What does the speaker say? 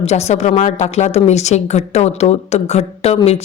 जास्त प्रमाणात टाकला तर मिल्कशेक घट्ट होतो, तर घट्ट मिल्क.